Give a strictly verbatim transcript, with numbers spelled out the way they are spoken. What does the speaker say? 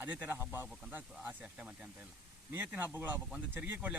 ಅದೇ ಥರ ಹಬ್ಬ ಆಗ್ಬೇಕಂತ ಆಸೆ ಅಷ್ಟೇ, ಮತ್ತೆ ಅಂತ ಇಲ್ಲ. ನಿಯತ್ತಿನ ಹಬ್ಬಗಳು ಆಗ್ಬೇಕು. ಒಂದು ಚರ್ಗಿ ಕೊಡ್ಲಿ.